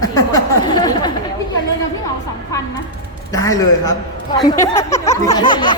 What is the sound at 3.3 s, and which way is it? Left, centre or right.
A woman's voice, centre.